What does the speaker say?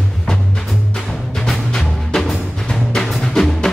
(no speech)